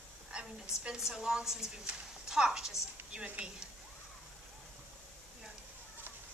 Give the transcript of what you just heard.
I mean, it's been so long since we've talked, just you and me. Yeah.